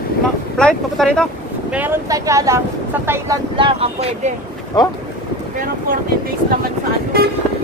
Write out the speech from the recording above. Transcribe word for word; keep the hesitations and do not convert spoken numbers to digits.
Ma- flight papunta rito? Meron taga lang, sa Thailand lang ang pwede. Oh? Pero fourteen days naman sa ano.